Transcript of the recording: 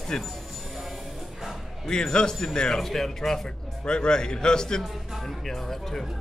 We in Houston now. Gotta stay out of traffic. Right. In Houston? And, yeah, that too.